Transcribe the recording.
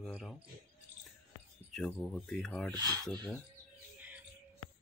लगा रहा हूँ, जो बहुत ही हार्ड पुशअप है।